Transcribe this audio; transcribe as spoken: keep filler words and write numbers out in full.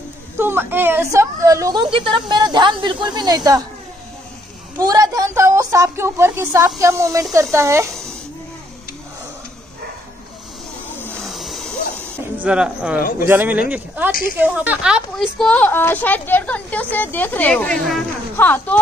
तो ए, सब लोगों की तरफ मेरा ध्यान बिल्कुल भी नहीं था, पूरा ध्यान था वो सांप के ऊपर कि सांप क्या मूवमेंट करता है। जरा उजाले में लेंगे क्या? हाँ ठीक है। वहाँ आप इसको शायद डेढ़ घंटे से देख रहे हो। हाँ तो।